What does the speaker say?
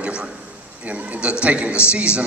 Different in taking the season.